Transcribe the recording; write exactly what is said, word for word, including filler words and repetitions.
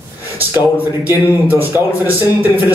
Skál fyrir girnd og skál fyrir syndin, fyrir.